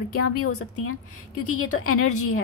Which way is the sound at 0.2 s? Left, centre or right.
Left.